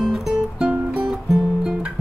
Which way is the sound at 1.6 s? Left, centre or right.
Centre.